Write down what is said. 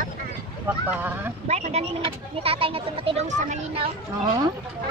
Wa pa. Bye, pagani ni tatay nga patidong sa Malinaw. Oo.